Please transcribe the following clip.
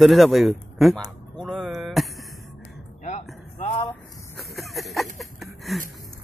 Ini siapa itu? Hah? Makku lho. Ya, roll.